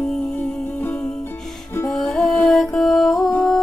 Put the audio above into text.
Go.